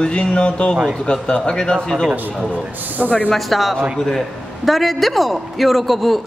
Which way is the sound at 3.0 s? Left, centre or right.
Left.